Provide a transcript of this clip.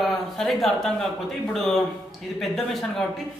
సరిగ్గా అర్థం కాకపోతే ఇప్పుడు ఇది పెద్ద మిషన్ కాబట్టి.